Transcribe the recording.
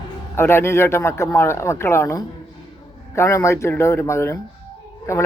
അവരനിചേട്ട മക്കളാണ്. കമല മൈത്രിയുടെ ഒരു മകനും. കമല.